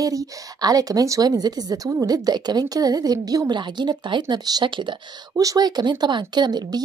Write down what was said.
على كمان شوية من زيت الزيتون، ونبدا كمان كده ندهن بيهم العجينة بتاعتنا بالشكل ده، وشوية كمان طبعا كده من البيض.